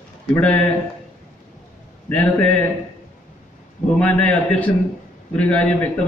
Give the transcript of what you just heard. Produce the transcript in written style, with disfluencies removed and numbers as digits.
ഇവിടെ നേരത്തെ ബഹുമാനായ അധ്യക്ഷൻ ഒരു കാര്യം വ്യക്തമാക്കി.